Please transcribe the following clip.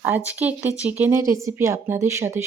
আজকে একটি চিকেনের রেসিপি আপনাদের সাথে।